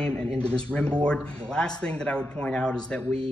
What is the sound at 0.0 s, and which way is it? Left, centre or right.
A man's voice, centre.